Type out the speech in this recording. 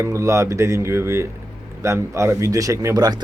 Emrullah abi dediğim gibi ben video çekmeyi bıraktım.